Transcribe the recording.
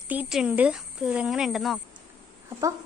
എത്തിയിട്ടുണ്ട്. അപ്പോൾ ഇതെങ്ങനെ ഉണ്ടെന്നോ. അപ്പോൾ.